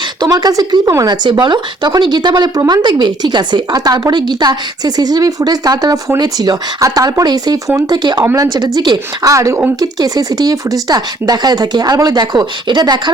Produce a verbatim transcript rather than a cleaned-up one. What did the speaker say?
তোমার কাছে কি প্রমাণ আছে বলো? তখনই গীতা বলে, প্রমাণ দেখবে? ঠিক আছে। আর তারপরে গীতা সেই সিসিটিভি ফুটেজটা তার ফোনে ছিল, আর তারপরে সেই ফোন থেকে অম্লান চ্যাটার্জিকে আর অঙ্কিতকে সেই সিসিটিভি ফুটেজটা দেখাতে থাকে আর বলে, দেখো, এটা দেখার।